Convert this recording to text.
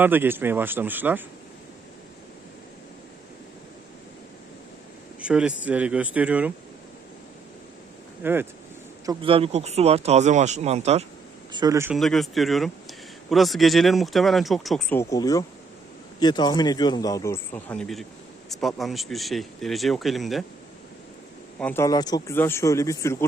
Da geçmeye başlamışlar. Şöyle sizlere gösteriyorum. Evet. Çok güzel bir kokusu var. Taze mantar. Şöyle şunu da gösteriyorum. Burası geceleri muhtemelen çok çok soğuk oluyor diye tahmin ediyorum daha doğrusu. Hani bir ispatlanmış bir şey. Derece yok elimde. Mantarlar çok güzel. Şöyle bir sürü.